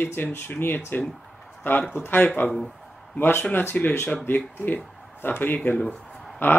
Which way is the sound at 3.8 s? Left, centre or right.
Left.